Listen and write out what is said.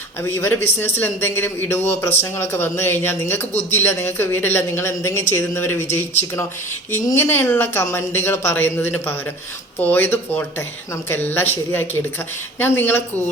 അപ്പോൾ ഇവരെ ബിസിനസ്സിൽ എന്തെങ്കിലും ഇടുവോ പ്രശ്നങ്ങളൊക്കെ വന്നു കഴിഞ്ഞാൽ നിങ്ങൾക്ക് ബുദ്ധിയില്ല, നിങ്ങൾക്ക് വീടില്ല, നിങ്ങൾ എന്തെങ്കിലും ചെയ്തെന്നവരെ വിജയിച്ചിക്കണോ, ഇങ്ങനെയുള്ള കമൻറ്റുകൾ പറയുന്നതിന് പകരം പോയത് പോട്ടെ, നമുക്കെല്ലാം ശരിയാക്കി എടുക്കാം. ഞാൻ നിങ്ങളെ.